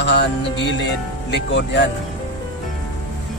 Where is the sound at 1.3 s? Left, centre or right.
Left.